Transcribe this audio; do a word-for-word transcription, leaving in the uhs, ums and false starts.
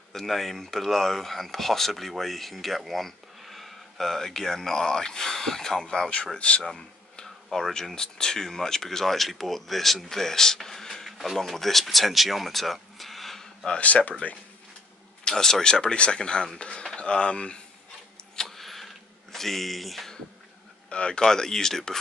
The name below and possibly where you can get one. Uh, again, I, I can't vouch for its um, origins too much because I actually bought this and this along with this potentiometer uh, separately. Uh, sorry, separately, second hand. Um, the uh, guy that used it before.